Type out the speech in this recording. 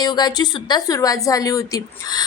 युगाची सुद्धा सुरुवात झाली होती.